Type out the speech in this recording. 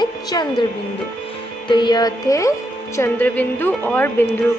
चंद्रबिंदु। तो यह थे चंद्रबिंदु और बिंदु।